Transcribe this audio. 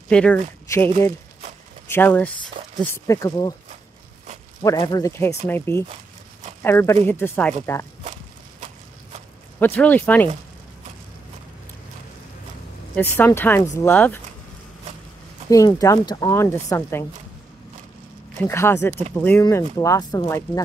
Bitter, jaded, jealous, despicable, whatever the case may be. Everybody had decided that. What's really funny is sometimes love being dumped onto something can cause it to bloom and blossom like nothing.